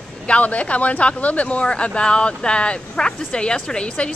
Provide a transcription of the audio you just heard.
Golobic, I want to talk a little bit more about that practice day yesterday. You said you